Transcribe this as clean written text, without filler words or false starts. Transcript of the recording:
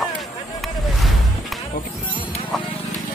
Okay.